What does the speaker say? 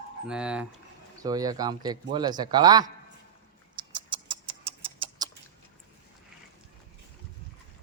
ને જો એક આમ કંઈક બોલે છે કાળા.